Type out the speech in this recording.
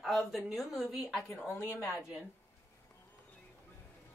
Of the new movie, I Can Only Imagine.